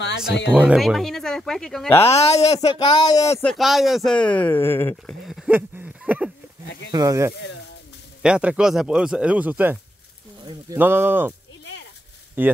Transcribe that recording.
Se pone, pues. Imagínese después que con ¡Cállese, cállese, cállese! No, ya. Esas tres cosas usa usted. No, no, no, no. Hilera. Y